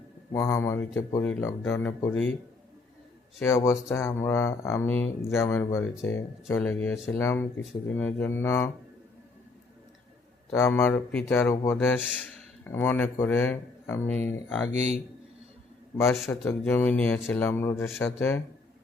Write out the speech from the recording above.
মহামারীতে পড়ি, লকডাউনে পড়ি। সে অবস্থায় আমি গ্রামের বাড়িতে চলে গিয়েছিলাম কিছুদিনের জন্য। তো আমার পিতার উপদেশ মনে করে আমি আগেই 22 শতক জমি নিয়েছিলাম রোডের সাথে।